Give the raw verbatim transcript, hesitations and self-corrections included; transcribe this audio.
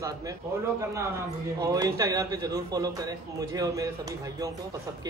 साथ में। फॉलो करना ना भूलिए। और इंस्टाग्राम पे जरूर फॉलो करें मुझे और मेरे सभी भाइयों को और सबके।